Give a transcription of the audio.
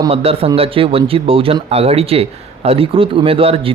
मतदारसंघाचे वंचित बहुजन आघाडीचे अधिकृत उमेदवार.